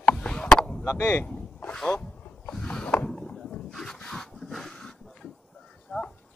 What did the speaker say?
Laki. Oh.